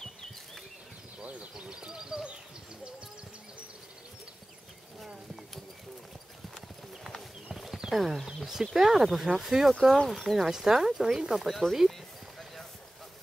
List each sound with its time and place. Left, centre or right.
1.7 s bird: centre
7.5 s horse: centre
7.9 s speech: centre
10.0 s speech: centre
10.3 s speech: centre
11.4 s speech: centre
11.9 s a sound: centre